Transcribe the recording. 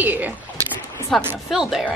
Is having a field day right